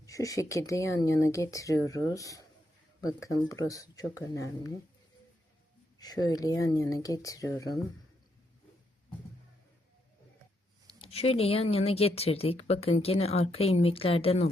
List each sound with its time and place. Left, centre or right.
0.0 s speech: centre
6.0 s speech: centre
11.0 s speech: left